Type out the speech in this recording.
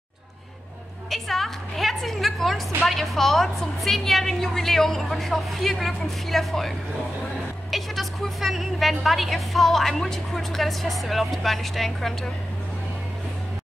Ich sag herzlichen Glückwunsch zum Buddy e.V. zum 10-jährigen Jubiläum und wünsche noch viel Glück und viel Erfolg. Ich würde das cool finden, wenn Buddy e.V. ein multikulturelles Festival auf die Beine stellen könnte.